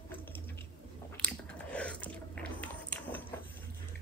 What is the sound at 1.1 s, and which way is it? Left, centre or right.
Biting, centre.